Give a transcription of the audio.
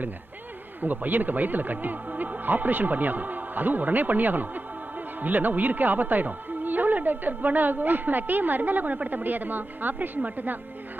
உங்க பையனுக்கு வயித்துல கட்டி ஆபரேஷன் பண்ணியாகணும். அதுவும் உடனே பண்ணியாகணும். இல்லன்னா உயிருக்கே ஆபத்தாயிடும். எவ்வளவு டாக்டர் பணம் ஆகும்? கட்டியை மருந்தால குணப்படுத்த முடியாதுமா, ஆபரேஷன் மட்டும்தான்.